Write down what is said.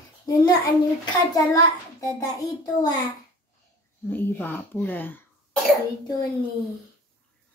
Nunu anyu kha jala dada ito wa. Ma i ba pu le. Ito ni.